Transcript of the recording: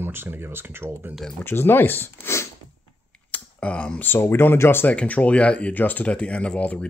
Which is going to give us control of Bindin, which is nice. So we don't adjust that control yet. You adjust it at the end of all the